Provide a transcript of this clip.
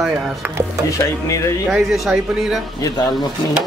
यार। ये शाही पनीर है जी। गाइस ये शाही पनीर है, ये दाल मखनी है।